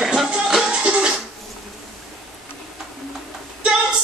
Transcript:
Don't.